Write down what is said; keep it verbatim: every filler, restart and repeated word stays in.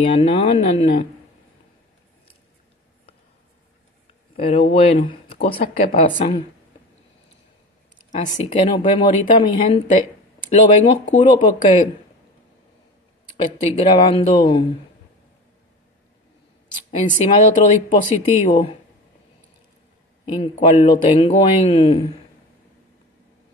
No, no, no. Pero bueno, cosas que pasan. Así que nos vemos ahorita, mi gente. Lo ven oscuro porque estoy grabando encima de otro dispositivo, en cual lo tengo en,